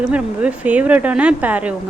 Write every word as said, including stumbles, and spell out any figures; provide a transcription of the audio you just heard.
ரொம்பவே ஃபேவரட்டான பேர் இவங்க.